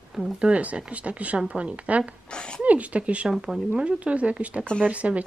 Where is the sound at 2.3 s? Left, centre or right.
Left.